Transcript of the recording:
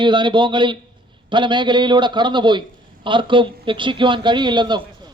ജീവിതാനുഭവങ്ങളിൽ പല മേഖലയിലൂടെ കടന്നുപോയി. ആർക്കും രക്ഷിക്കുവാൻ കഴിയില്ലെന്നും.